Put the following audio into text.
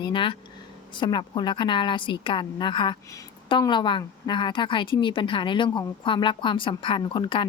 นี้นะ สำหรับคนลัคนาราศีกันนะคะ ต้องระวังนะคะ ถ้าใครที่มีปัญหาในเรื่องของความรักความสัมพันธ์คนกัน